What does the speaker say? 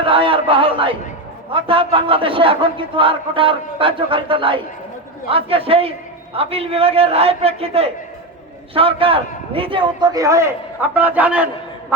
রায় আর বহাল নাই, অর্থাৎ বাংলাদেশে এখন কিন্তু আর কোটার কার্যকারিতা নাই। আজকে সেই আপিল বিভাগের রায় প্রেক্ষিতে সরকার নিজে উদ্যোগী হয়ে, আপনারা জানেন।